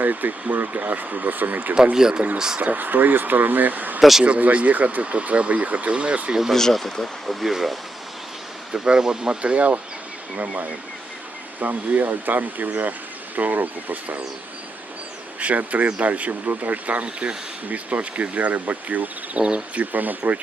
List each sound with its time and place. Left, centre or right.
0.0 s speech: right
1.7 s speech: right
2.6 s speech: right
6.5 s speech: centre
7.4 s speech: centre
8.7 s speech: right
9.4 s speech: right
15.4 s speech: right
19.4 s speech: right
19.7 s speech: right